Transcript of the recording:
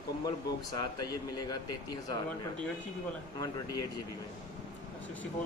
मुकम्मल बॉक्स साथ है, ये मिलेगा 33,000 में। 128 GB वाला? 128 GB में। 64।